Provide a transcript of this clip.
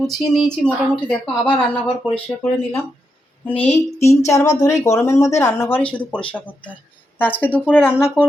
গুছিয়ে নিয়েছি মোটামুটি। দেখো আবার রান্নাঘর পরিষ্কার করে নিলাম। মানে এই 3-4 বার ধরে গরমের মধ্যে রান্নাঘরই শুধু পরিষ্কার করতে হয়। তা আজকে দুপুরে রান্না করব।